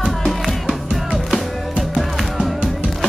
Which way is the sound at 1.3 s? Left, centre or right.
Centre.